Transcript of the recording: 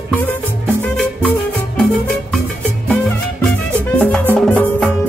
(no speech)